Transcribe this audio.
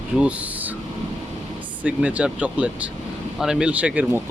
Juice, signature chocolate, মানে মিল্কশেকের মতো।